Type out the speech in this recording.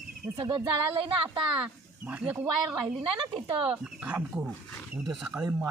हे सगळं जळालंय ना आता, एक वायर राहिली नाही ना तिथं. एक काम करू, उद्या सकाळी.